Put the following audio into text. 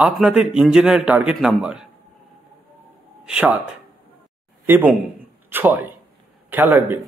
আপনাদের in general target number 7 এবং 6। খেয়াল রাখবেন।